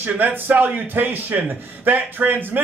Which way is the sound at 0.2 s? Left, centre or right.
Right.